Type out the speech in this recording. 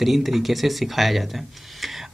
तरीके से सिखाया जाता है।